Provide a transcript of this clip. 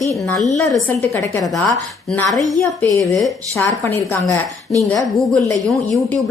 நல்ல ரிசல்ட் கிடைக்கிறதா நிறைய பேரு ஷேர் பண்ணிருக்காங்க. நீங்க கூகுள்லயும் யூடியூப்ல.